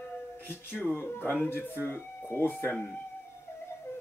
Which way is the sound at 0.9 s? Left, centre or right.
Left.